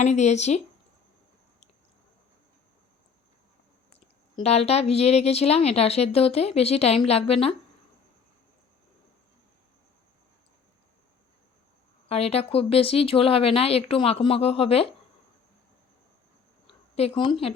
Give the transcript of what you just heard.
দিয়েছি। ডালটা ভিজিয়ে রেখেছিলাম, এটা সেদ্ধ হতে বেশি টাইম লাগবে না। আর এটা খুব বেশি ঝোল হবে না, একটু মাখো মাখো হবে। দেখুন।